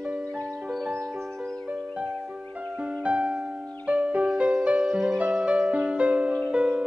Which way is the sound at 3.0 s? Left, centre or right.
Right.